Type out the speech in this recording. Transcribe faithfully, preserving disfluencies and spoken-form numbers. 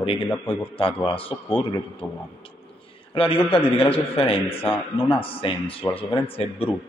Che l'ha poi portato a soccorrere tutto quanto. Allora ricordatevi che la sofferenza non ha senso, la sofferenza è brutta.